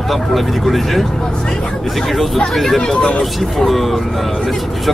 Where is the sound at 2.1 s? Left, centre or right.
Centre.